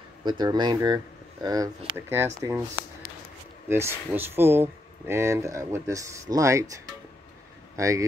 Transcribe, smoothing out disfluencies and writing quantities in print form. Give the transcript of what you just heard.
With the remainder of the castings, this was full, and with this light, I